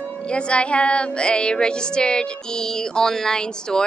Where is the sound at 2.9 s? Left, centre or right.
Centre.